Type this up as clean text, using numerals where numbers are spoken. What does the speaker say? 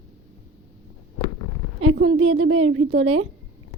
এখন দিয়ে দেবে এর ভিতরে।